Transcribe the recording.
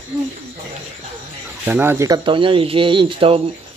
Chả nó chỉ có tao nhá gì tao.